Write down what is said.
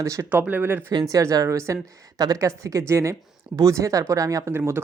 বাংলাদেশের টপ লেভেলের ফেন্সিয়ার যারা রয়েছেন তাদের কাছ থেকে জেনে বুঝে তারপরে আমি আপনাদের মধ্যে।